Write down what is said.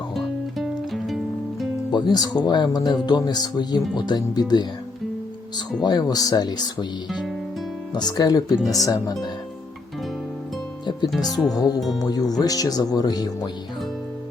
Бо Він сховає мене в домі своїм у день біди, сховає в оселі своїй, на скелю піднесе мене. Я піднесу голову мою вище за ворогів моїх.